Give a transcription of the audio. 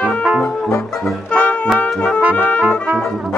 (no speech)